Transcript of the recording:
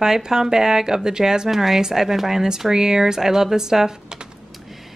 5-pound bag of the jasmine rice. I've been buying this for years. I love this stuff.